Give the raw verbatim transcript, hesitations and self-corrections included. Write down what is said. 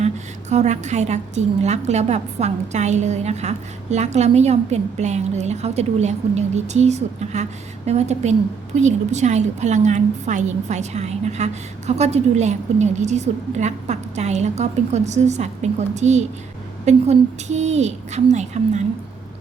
เขารักใครรักจริง รักแล้วแบบฝังใจเลยนะคะ รักแล้วไม่ยอมเปลี่ยนแปลงเลย แล้วเขาจะดูแลคุณอย่างดีที่สุดนะคะ ไม่ว่าจะเป็นผู้หญิงหรือผู้ชายหรือพลังงานฝ่ายหญิงฝ่ายชายนะคะ เขาก็จะดูแลคุณอย่างดีที่สุด รักปักใจ แล้วก็เป็นคนซื่อสัตย์ เป็นคนที่ เป็นคนที่คำไหนคำนั้น